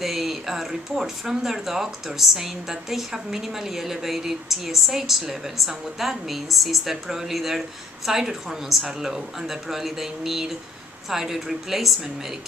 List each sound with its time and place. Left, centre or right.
0.0 s a woman's voice: centre